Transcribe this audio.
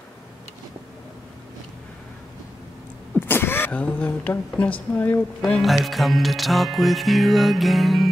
Hello, darkness, my old friend. I've come to talk with you again.